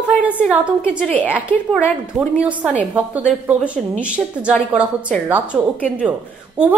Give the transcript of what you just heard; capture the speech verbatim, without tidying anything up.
ভাইরাসের আতঙ্কের জেরে একের পর এক ধর্মীয় স্থানে ভক্তদের প্রবেশের নিষেধ জারি করা হচ্ছে রাজ্য ও কেন্দ্রীয় উভয়।